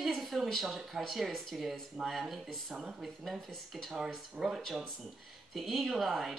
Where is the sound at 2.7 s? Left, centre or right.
Centre.